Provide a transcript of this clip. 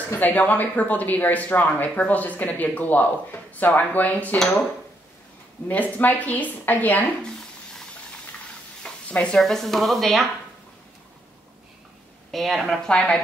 Because I don't want my purple to be very strong. My purple is just going to be a glow. So I'm going to mist my piece again. My surface is a little damp. And I'm going to apply my